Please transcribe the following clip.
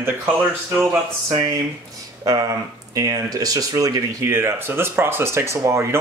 The color's still about the same, and it's just really getting heated up. So this process takes a while. You don't